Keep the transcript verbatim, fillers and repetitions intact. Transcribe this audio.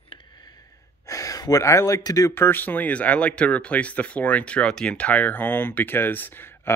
What I like to do personally is I like to replace the flooring throughout the entire home because